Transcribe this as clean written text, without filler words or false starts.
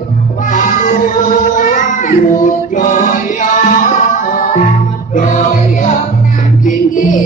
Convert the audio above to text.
Doyong doyong.